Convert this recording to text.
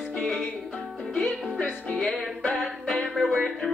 Getting frisky and batting everywhere.